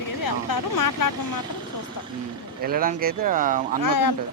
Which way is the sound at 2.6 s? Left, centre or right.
Centre.